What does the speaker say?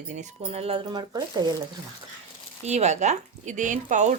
ಇದ್ದೀನಿ. ಸ್ಪೂನಲ್ಲಾದರೂ ಮಾಡ್ಕೊಳ್ಳಿ, ಕೈಯಲ್ಲಾದರೂ ಮಾಡ್ಕೊಳ್ಳಿ. ಇವಾಗ ಇದೇನು ಪೌಡ್ರ್.